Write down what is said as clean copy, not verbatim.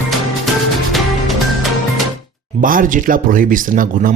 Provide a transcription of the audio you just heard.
12 જેટલા પ્રોહિબિશનના ગુનામાં.